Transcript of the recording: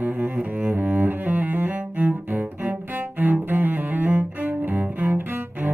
(no speech)